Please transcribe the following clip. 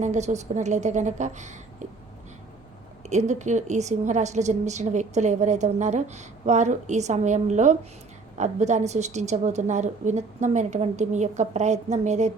చూసుకున్నట్లయితే కనుక ఎందుకు ఈ సింహరాశిలో జన్మించిన వ్యక్తులు ఎవరైతే ఉన్నారో వారు ఈ సమయంలో అద్భుతాన్ని సృష్టించబోతున్నారు. వినూత్నమైనటువంటి మీ యొక్క ప్రయత్నం ఏదైతే.